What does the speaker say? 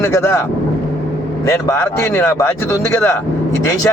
కదా, నేను భారతీయుని, నా బాధ్యత ఉంది కదా ఈ దేశానికి.